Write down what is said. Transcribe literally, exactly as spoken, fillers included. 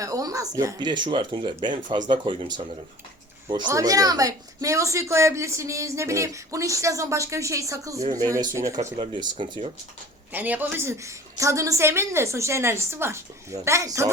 Olmaz yani. Yok, bir de şu var Tuncay. Ben fazla koydum sanırım. Boşluğuma geldi. Olabilir ama bak meyve suyu koyabilirsiniz. Ne bileyim, bunu içtikten sonra başka bir şey, sakız. Yok, meyve suyuna katılabiliyor. Sıkıntı yok. Yani yapabilirsiniz. Tadını sevmenin de sonuçta enerjisi var. Yani Ben tadı